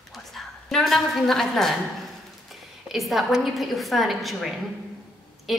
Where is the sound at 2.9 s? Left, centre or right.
Centre.